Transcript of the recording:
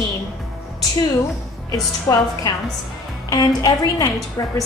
2 is 12 counts, and every night represents.